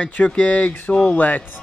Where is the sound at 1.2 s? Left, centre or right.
Left.